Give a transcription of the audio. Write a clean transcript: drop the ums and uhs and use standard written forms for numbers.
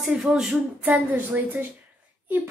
Vocês vão juntando as letras e